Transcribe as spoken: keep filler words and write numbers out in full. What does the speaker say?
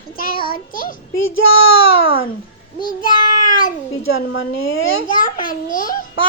এটা হচ্ছে pigeon. বিজান। Pigeon মানে? বিজান মানে।